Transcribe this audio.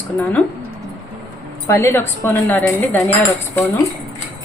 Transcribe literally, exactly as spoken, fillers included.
తీసుకున్నాను. పల్లీలు ఒక స్పూన్ ఉన్నారండి, ధనియాలు ఒక స్పూను.